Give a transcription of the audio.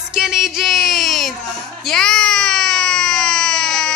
Skinny jeans. Yeah.